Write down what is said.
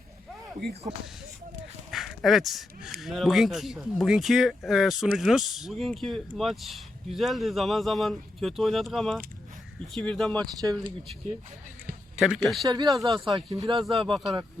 Bugünkü Evet. Merhaba arkadaşlar. Bugünkü sunucunuz. Bugünkü maç güzeldi. Zaman zaman kötü oynadık ama 2-1'den maçı çevirdik 3-2. Tebrikler. Gençler biraz daha sakin, biraz daha bakarak.